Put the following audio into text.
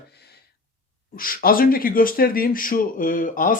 Az önceki gösterdiğim şu ağız